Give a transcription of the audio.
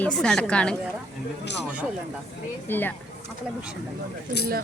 നടക്കാണ്. ഇല്ല. ഇല്ല.